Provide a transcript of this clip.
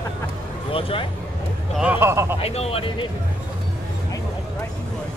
You want to try? I know what it is. I tried before.